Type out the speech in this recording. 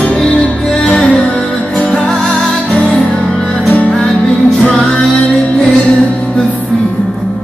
Again, again, I've been trying to get the feeling.